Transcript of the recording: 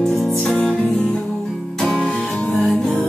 To take me home. I know.